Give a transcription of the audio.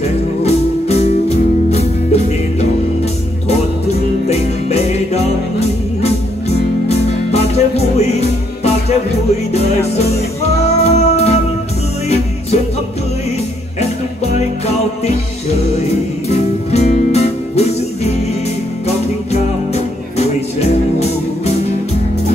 Đừng để lòng thổn thức tình mê đắm, ta sẽ vui đời xuân thắm tươi, xuân thắm tươi, em tung bay cao tít trời, vui sướng đi cao tiếng ca mừng vui reo.